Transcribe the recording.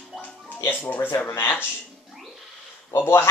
Yes, we'll reserve a match. Well, boy,